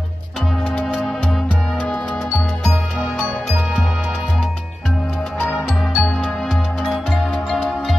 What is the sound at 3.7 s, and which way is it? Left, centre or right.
Music, centre.